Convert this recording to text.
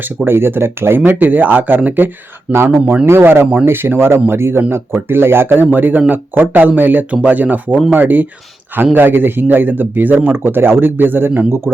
ಕೂಡ ಇದೇ ಥರ ಕ್ಲೈಮೇಟ್ ಇದೆ. ಆ ಕಾರಣಕ್ಕೆ ನಾನು ಮೊನ್ನೆ ಶನಿವಾರ ಮರಿಗಳನ್ನ ಕೊಟ್ಟಿಲ್ಲ. ಯಾಕಂದರೆ ಮರಿಗಳನ್ನ ಕೊಟ್ಟಾದ ಮೇಲೆ ತುಂಬ ಜನ ಫೋನ್ ಮಾಡಿ ಹಂಗಾಗಿದೆ ಹಿಂಗಾಗಿದೆ ಅಂತ ಬೇಜಾರು ಮಾಡ್ಕೋತಾರೆ. ಅವ್ರಿಗೆ ಬೇಜಾರಾದ್ರೆ ನನಗೂ ಕೂಡ.